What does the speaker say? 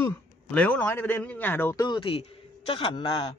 Nếu nói đến những nhà đầu tư thì chắc hẳn là.